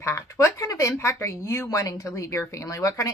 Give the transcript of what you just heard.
What kind of impact are you wanting to leave your family? What kind of